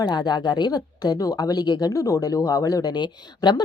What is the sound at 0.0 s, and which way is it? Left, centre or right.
Speech, left.